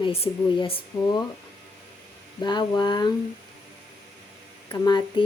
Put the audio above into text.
May sibuyas po, bawang, kamatis.